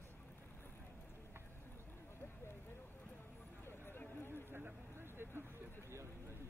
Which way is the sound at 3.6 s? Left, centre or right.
Left.